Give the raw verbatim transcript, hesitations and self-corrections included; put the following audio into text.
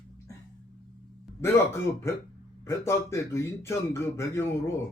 내가 그 배, 배 탈 때 그 인천 그 배경으로.